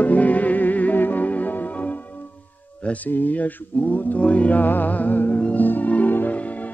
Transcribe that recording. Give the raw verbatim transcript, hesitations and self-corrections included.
Veszélyes úton jársz.